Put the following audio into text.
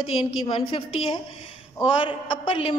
होती है इनकी 150 है और अपर लिम्ब।